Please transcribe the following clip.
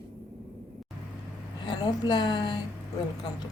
Hello vlog! Welcome to